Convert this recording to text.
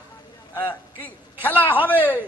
কি খেলা হবে।